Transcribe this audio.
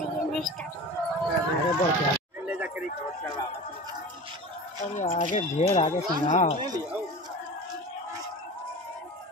अरे आगे ढेर आगे से ना।